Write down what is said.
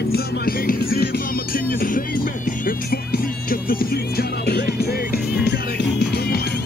Time I hate, dear mama, can you save me? And fuck peace, 'cause the streets got our baby. We gotta eat.